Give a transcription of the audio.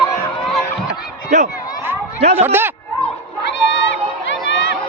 যাও যাও। দে।